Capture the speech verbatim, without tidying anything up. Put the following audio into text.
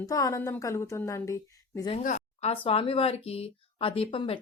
ఎంతో ఆనందం కలుగుతుందండి. నిజంగా ఆ స్వామివారికి ఆ దీపం.